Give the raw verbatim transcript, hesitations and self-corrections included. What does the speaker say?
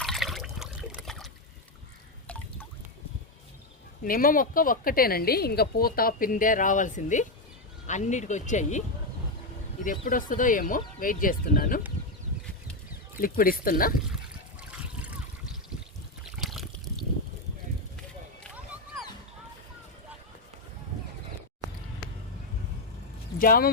నిమ్మ మొక్క ఒక్కటేనండి, ఇంకా పూత పిందె రావాల్సింది, అన్నిటికి వచ్చాయి. ఇది ఎప్పుడు వస్తుందో ఏమో వెయిట్ చేస్తున్నాను. లిక్విడ్ ఇస్తున్నా. జామ.